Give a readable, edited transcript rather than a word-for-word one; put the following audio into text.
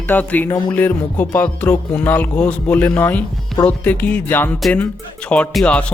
এটা তৃণমূলের মুখপাত্র কুণাল ঘোষ বলে নয়, প্রত্যেকেই জানতেন 6টি আসন।